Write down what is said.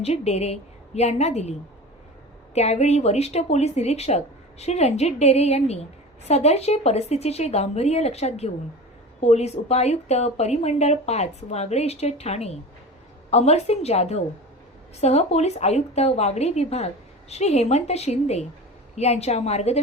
रणजित डेरे यांना दिली. त्यावेळी वरिष्ठ पोलीस निरीक्षक श्री रणजित डेरे यांनी सदरचे परिस्थितीचे गांभीर्य लक्षात घेऊन पोलीस उपायुक्त परिमंडळ 5 वागळे इस्टेट ठाणे अमरसिंग जाधव, सहपोलीस आयुक्त वागळे विभाग श्री हेमंत शिंदे यांच्या मार्गदर्शनाखाली.